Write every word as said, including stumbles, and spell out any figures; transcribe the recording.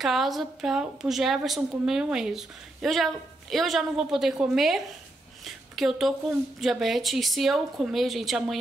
Casa pra, pro Jefferson comer o Enzo. Eu já, eu já não vou poder comer, porque eu tô com diabetes. E se eu comer, gente, amanhã